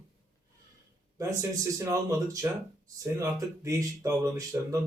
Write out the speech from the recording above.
Ben senin sesini almadıkça senin artık değişik davranışlarından.